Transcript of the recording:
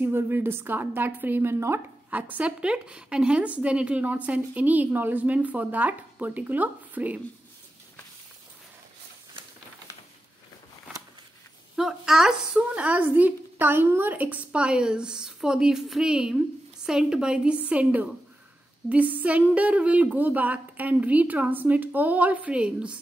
Receiver will discard that frame and not accept it, and hence then it will not send any acknowledgement for that particular frame. Now, as soon as the timer expires for the frame sent by the sender, the sender will go back and retransmit all frames.